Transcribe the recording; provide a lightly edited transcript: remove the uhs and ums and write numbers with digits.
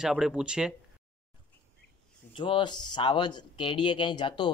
આપણે પૂછીએ. જો સાવજ કેડીએ ક્યાંય જતો.